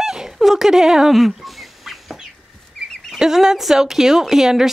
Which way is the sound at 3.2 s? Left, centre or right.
Centre.